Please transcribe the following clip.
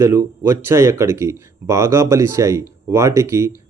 వచ్చాయక్కడికి. బాగా బలిశాయి. వాటికి.